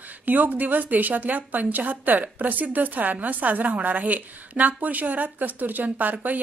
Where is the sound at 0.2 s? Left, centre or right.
Right.